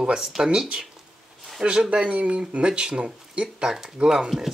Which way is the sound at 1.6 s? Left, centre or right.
Right.